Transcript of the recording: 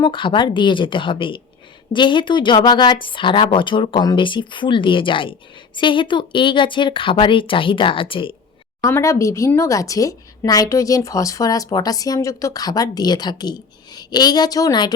খাবার দিয়ে যেতে হবে। যেহেতু জবা গাছ সারা বছর কম বেশি ফুল দিয়ে যায়, সেহেতু এই গাছের খাবারের চাহিদা আছে। আমরা বিভিন্ন গাছে নাইট্রোজেন, ফসফরাস, পটাশিয়ামযুক্ত খাবার দিয়ে থাকি। এই গাছেও।